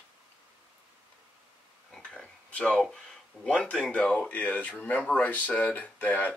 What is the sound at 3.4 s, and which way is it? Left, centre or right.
Speech, centre.